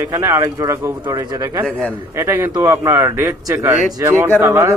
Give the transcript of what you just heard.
এখানে আরেক জোড়া কবুতর, এই যে দেখেন, এটা কিন্তু আপনার রেড চেকার, যেমন কালার।